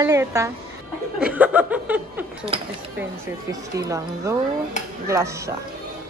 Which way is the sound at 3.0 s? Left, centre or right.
Centre.